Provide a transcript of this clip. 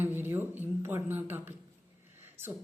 Video, இம்பார்ட்டண்டான topic. So.